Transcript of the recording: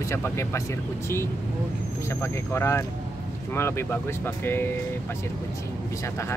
Bisa pakai pasir kucing, Oh gitu. Bisa pakai koran. Cuma lebih bagus pakai pasir kucing, bisa tahan.